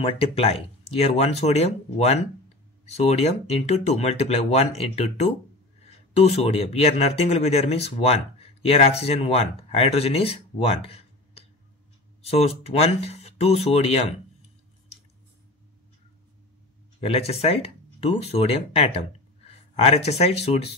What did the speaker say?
Multiply. Here 1 sodium, 1 sodium into 2. Multiply 1 into 2, 2 sodium. Here nothing will be there means 1. Here oxygen 1, hydrogen is 1. So 1, 2 sodium. LHS side 2 sodium atom. RHS side.